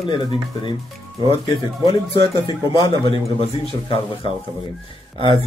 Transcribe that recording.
לילדים קטנים, מאוד כיפי, כמו למצוא את האפיקומן, אבל עם רמזים של קר וחם, חברים. אז.